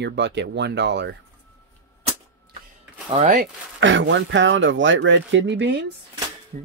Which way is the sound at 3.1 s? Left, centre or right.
Right.